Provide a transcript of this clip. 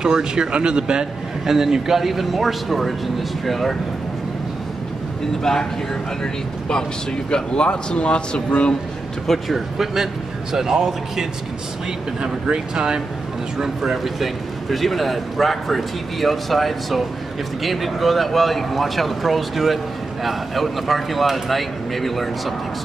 Storage here under the bed, and then you've got even more storage in this trailer in the back here underneath the bunks. So you've got lots and lots of room to put your equipment so that all the kids can sleep and have a great time, and there's room for everything. There's even a rack for a TV outside, so if the game didn't go that well, you can watch how the pros do it out in the parking lot at night and maybe learn something.